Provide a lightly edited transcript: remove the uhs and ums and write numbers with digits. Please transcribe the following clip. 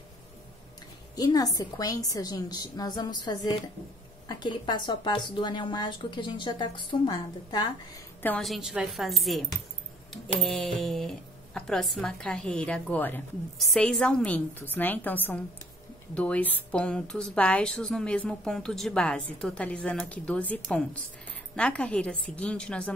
E na sequência, gente, nós vamos fazer aquele passo a passo do anel mágico que a gente já tá acostumada, tá? Então, a gente vai fazer a próxima carreira agora, 6 aumentos, né? Então, são 2 pontos baixos no mesmo ponto de base, totalizando aqui 12 pontos. Na carreira seguinte, nós vamos